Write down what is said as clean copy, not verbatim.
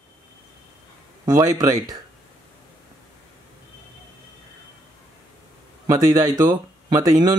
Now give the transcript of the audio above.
Wipe right. ಮತ್ತು ಇದಾಯಿತು. ಮತ್ತು ಇನ್ನೊಂದು.